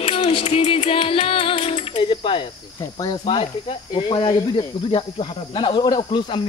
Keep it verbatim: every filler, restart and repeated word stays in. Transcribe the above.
কষ্টের জ্বালা। এই যে পায়ে আছে। হ্যাঁ, পায়ে আছে না? পায়ে থেকে ও পায়ে আগে দুইটা দুইটা একটু হাঁটাবে। না না, ওটা ক্লোজ। আমি।